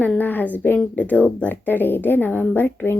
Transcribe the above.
ನನ್ನ ಹಸ್ಬೆಂಡ್ದು ಬರ್ತಡೇ ಇದೆ ನವೆಂಬರ್.